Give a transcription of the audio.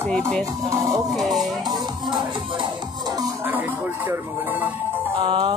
David. Ah, okay. Agriculture mga. Ah.